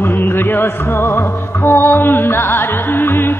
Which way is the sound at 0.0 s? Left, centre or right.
Left.